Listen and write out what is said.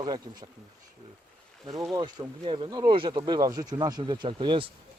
Jakimś takim nerwowością, gniewem. No różnie to bywa w życiu naszym, wiecie jak to jest.